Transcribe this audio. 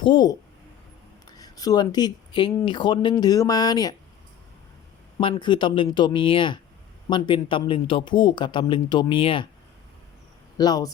ผู้ ส่วนที่เองอีกคนนึงถือมาเนี่ย มันคือตำลึงตัวเมีย มันเป็นตำลึงตัวผู้กับตำลึงตัวเมีย เรา